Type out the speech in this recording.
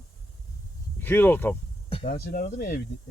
2 yıl oldu tam. Ben seni aradım ya.